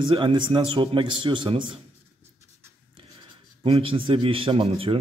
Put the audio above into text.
Annesinden soğutmak istiyorsanız bunun için size bir işlem anlatıyorum.